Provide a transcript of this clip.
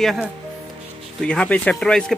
है। तो यहाँ पे चैप्टर वाइज के।